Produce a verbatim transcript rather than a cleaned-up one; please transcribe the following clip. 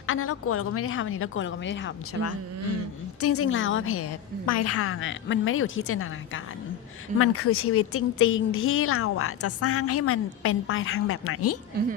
อันนั้นเรากลัวเราก็ไม่ได้ทำอันนี้เรากลัวเราก็ไม่ได้ทำใช่ปะ อืม อืมจริง ๆ แล้วอะเพจ อืม ปลายทางอะมันไม่ได้อยู่ที่จินตนาการ มันคือชีวิตจริง ๆ ที่เราอะจะสร้างให้มันเป็นปลายทางแบบไหน อืม